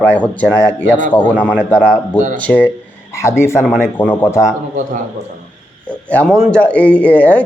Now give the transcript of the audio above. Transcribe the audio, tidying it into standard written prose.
প্রায় হচ্ছে না, ইয়াফকাহুনা মানে তারা বুঝছে, হাদিসান মানে কোনো কথা, এমন যা এই।